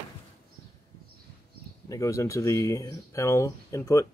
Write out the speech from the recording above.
And it goes into the panel input.